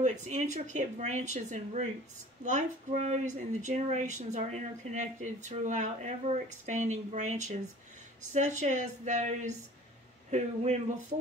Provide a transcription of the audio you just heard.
Its intricate branches and roots. Life grows and the generations are interconnected throughout ever-expanding branches, such as those who went before.